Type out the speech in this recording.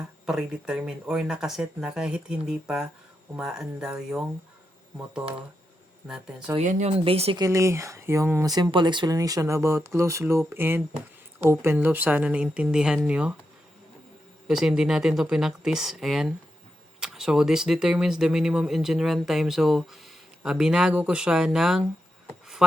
Predetermined or nakaset na kahit hindi pa umaandar yung motor natin. So, yan yung basically yung simple explanation about closed loop and open loop. Sana naintindihan nyo. Kasi hindi natin to pinactice. Ayan. So, this determines the minimum engine runtime. So, binago ko siya ng